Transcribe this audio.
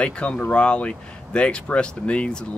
They come to Raleigh, they express the needs of the